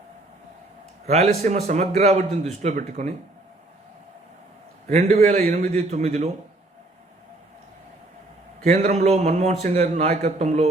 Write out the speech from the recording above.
రాయలసీమ సమగ్రాభివృద్ధిని దృష్టిలో పెట్టుకొని 2008-9లో కేంద్రంలో మన్మోహన్ సింగ్ గారి నాయకత్వంలో.